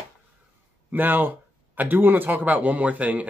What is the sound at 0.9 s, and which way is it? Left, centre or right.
Speech, right.